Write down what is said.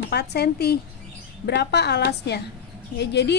4 cm. Berapa alasnya? Ya, jadi